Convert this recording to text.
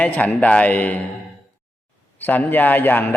ฉันใด สัญญาอย่าง